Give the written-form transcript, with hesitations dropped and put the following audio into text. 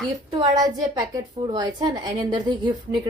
Gift વાળા જે packet food હોય છે ને, એની અંદરથી ગિફ્ટ નીકળે.